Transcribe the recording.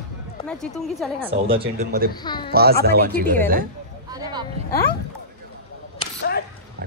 मैं जीतूंगी, चलेगा ना? 14 चेंडूंमध्ये 5 धावांची आपण एक ही टीम आहे ना? गरज आहे. हाँ?